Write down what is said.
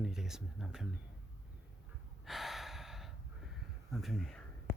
되겠습니다. 남평리. 남평리.